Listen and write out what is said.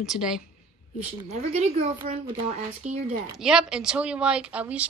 Today. You should never get a girlfriend without asking your dad. Yep, until you're like at least.